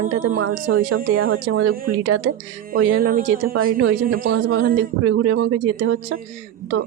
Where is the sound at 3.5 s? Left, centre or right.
Right.